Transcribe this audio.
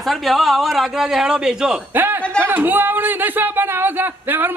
Sir બેહો, આવો રાગ રાગ હેડો બેસો. હે, પણ હું આવું નહીં, શું બનાવો છે વ્યવહાર?